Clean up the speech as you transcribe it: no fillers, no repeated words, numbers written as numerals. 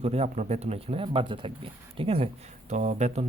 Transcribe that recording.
করে আপনার বেতন এখানে বাড়তে থাকবে, ঠিক আছে? তো বেতন।